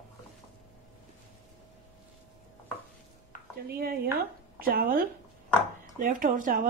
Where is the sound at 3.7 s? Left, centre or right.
Right.